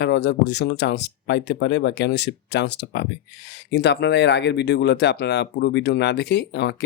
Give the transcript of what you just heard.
Roger পজিশনও chance পাইতে পারে বা কেন সে চান্সটা পাবে। কিন্তু আপনারা এর আগের ভিডিওগুলোতে আপনারা পুরো ভিডিও না দেখেই আমাকে।